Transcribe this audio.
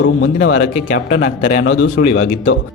ಮುಂದಿನ ವಾರಕ್ಕೆ ಕ್ಯಾಪ್ಟನ್ ಆಗ್ತಾರೆ ಅನ್ನೋದು ಸುಳಿವಾಗಿತ್ತು.